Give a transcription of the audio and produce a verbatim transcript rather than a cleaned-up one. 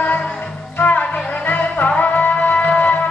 ก็เจอในปอ